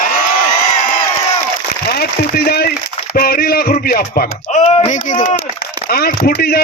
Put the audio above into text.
હાથ તૂટી જાય તો 2.5 લાખ રૂપિયા આપવાના. મેં કીધું. આંખ ફૂટી જાય.